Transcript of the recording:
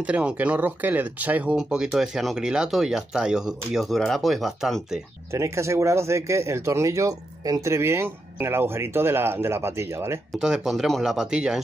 Aunque no rosque, le echáis un poquito de cianocrilato y ya está, y os durará pues bastante. Tenéis que aseguraros de que el tornillo entre bien en el agujerito de la patilla, ¿vale? Entonces pondremos la patilla en